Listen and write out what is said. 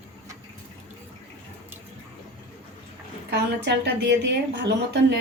কাউনের চালটা দিয়ে দিয়ে ভালো মতন।